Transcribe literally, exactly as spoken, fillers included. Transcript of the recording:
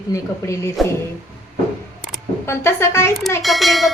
इतने कपडे लेते हैं. पण तसं काहीच नाही कपडे.